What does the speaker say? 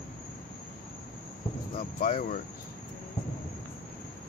It's not fireworks. It is fireworks.